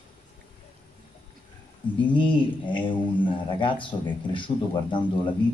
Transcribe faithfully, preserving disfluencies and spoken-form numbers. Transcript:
Mimì è un ragazzo che è cresciuto guardando la vita.